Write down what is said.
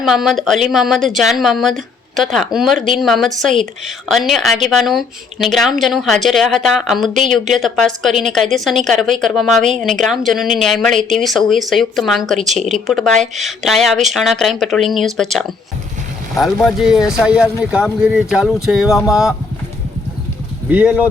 મામદ, અલી મામદ, જાન મામદ તથા ઉમર દીન મામદ સહિત અન્ય આગેવાનો અને ગ્રામજનો હાજર રહ્યા હતા. આ મુદ્દે યોગ્ય તપાસ કરીને કાયદેસરની કાર્યવાહી કરવામાં આવે અને ગ્રામજનોને ન્યાય મળે તેવી સૌએ સંયુક્ત માંગ કરી છે. Report by ત્રાયા Avesh Rana, crime patrolling news, Bhachau. હાલમાં જે એસઆઈઆરની કામગીરી ચાલુ છે, એવામાં બીએલઓ.